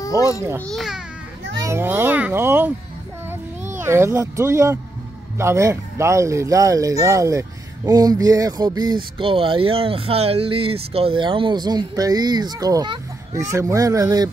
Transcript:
California. No, no. Es la tuya. A ver, dale, dale, dale. Un viejo visco allá en Jalisco, dejamos un pellizco y se muere de.